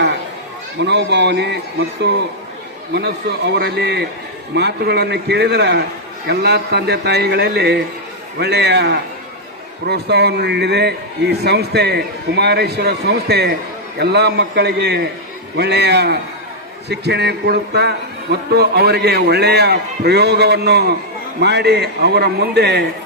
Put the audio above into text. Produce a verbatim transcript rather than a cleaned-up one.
ಮನೋಭಾವನೆ ಮತ್ತು ಮನಸ್ಸು ಅವರಲ್ಲಿ ಮಾತುಗಳನ್ನು ಕೇಳಿದರೆ ಎಲ್ಲ ತಂದೆ ತಾಯಿಗಳಲ್ಲಿ ಒಳ್ಳೆಯ ಪ್ರೋತ್ಸಾಹವನ್ನು ನೀಡಿದೆ. ಈ ಸಂಸ್ಥೆ, ಕುಮಾರೇಶ್ವರ ಸಂಸ್ಥೆ, ಎಲ್ಲ ಮಕ್ಕಳಿಗೆ ಒಳ್ಳೆಯ ಶಿಕ್ಷಣ ಕೊಡುತ್ತಾ ಮತ್ತು ಅವರಿಗೆ ಒಳ್ಳೆಯ ಪ್ರಯೋಗವನ್ನು ಮಾಡಿ ಅವರ ಮುಂದೆ.